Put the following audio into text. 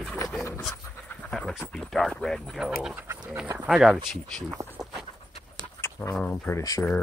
Ribbons. That looks to be dark red and gold. Yeah, I got a cheat sheet. I'm pretty sure.